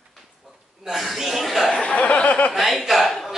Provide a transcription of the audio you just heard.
ないんかい。ないんかい。